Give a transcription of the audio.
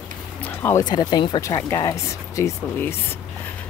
Always had a thing for track guys. Jeez Louise.